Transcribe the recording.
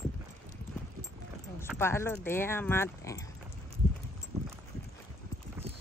Los palos de amate.